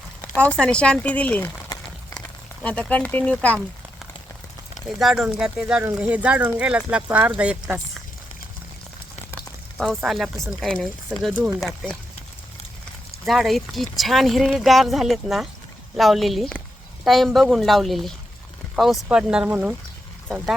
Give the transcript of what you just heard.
पावसाने शांती दिली. आता कंटिन्यू काम. हे जाडून घ्या, ते जाडून घ्या, हे जाडून घ्यायलाच लागतो अर्धा एक तास. पाऊस आल्यापासून काही नाही, सगळं धुवून जाते. झाडं इतकी छान हिरवीगार झालेत ना लावलेली, टाईम बघून लावलेली, पाऊस पडणार म्हणून. तर.